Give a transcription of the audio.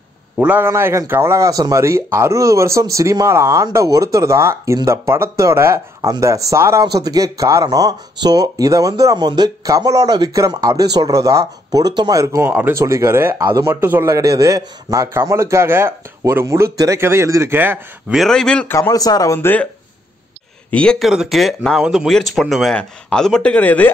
உலகநாயகன் கமலஹாசன் மாதிரி 60 வருஷம் சினிமாவில் ஆண்ட ஒருத்தர் தான் இந்த படத்தோட அந்த சாராம்சத்துக்கே காரணம். ஸோ இதை வந்து நம்ம வந்து கமலோட விக்ரம் அப்படின்னு சொல்கிறது தான் பொருத்தமாக இருக்கும் அப்படின்னு சொல்லியிருக்காரு. அது மட்டும் சொல்ல கிடையாது, நான் கமலுக்காக ஒரு முழு திரைக்கதை எழுதியிருக்கேன். விரைவில் கமல் சாரை வந்து இயக்கிறதுக்கு நான் வந்து முயற்சி பண்ணுவேன். அது மட்டும் கிடையாது.